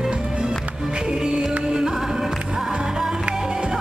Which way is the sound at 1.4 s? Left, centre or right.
Centre.